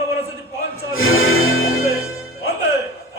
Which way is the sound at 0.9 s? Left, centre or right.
Left.